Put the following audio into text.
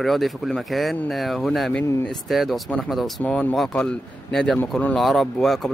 الرياضي في كل مكان، هنا من استاد عثمان أحمد عثمان معقل نادي المقاولون العرب. وقبل.